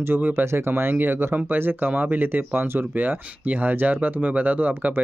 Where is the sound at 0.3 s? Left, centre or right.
Right.